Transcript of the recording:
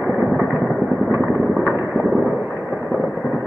(no speech)